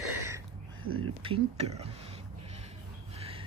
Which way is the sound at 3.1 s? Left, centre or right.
Centre.